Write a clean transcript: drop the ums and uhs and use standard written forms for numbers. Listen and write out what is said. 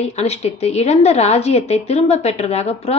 அனுஷ்டித்து இழந்த ராஜ்யத்தை திரும்ப பெற்றதாக புரா.